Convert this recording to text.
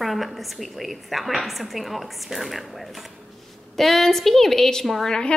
From the Sweetleaf. That might be something I'll experiment with. Then speaking of H Mart, I